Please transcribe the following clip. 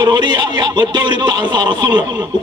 السرورية والدوري بتاع أنصار السنة.